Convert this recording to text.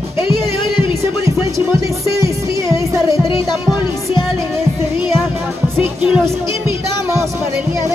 El día de hoy la División Policial Chimbote se despide de esta retreta policial en este día, sí, y los invitamos para el día de